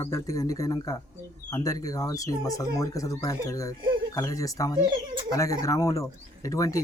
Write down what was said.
అభ్యర్థిగా ఎన్నికైనాక అందరికీ కావాల్సిన మౌలిక సదుపాయాలు కలగజేస్తామని, అలాగే గ్రామంలో ఎటువంటి